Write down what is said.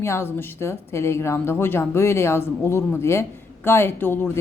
Yazmıştı Telegram'da. Hocam böyle yazdım olur mu diye. Gayet de olur.